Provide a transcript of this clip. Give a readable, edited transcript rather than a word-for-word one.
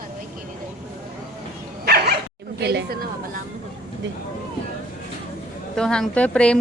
कारवाई केली जाईल. केलंय. ना बाबा, लांब. दे. तो सांगतोय प्रेम.